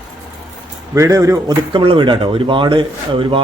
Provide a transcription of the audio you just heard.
വീട് ഒരു ഒതുക്കമുള്ള വീടാട്ടോ. ഒരുപാട് ഒരുപാട്.